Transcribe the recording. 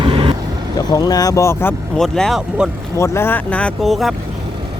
เจ้าของนาบอกครับ หมดแล้วหมดแล้วฮะนากูครับ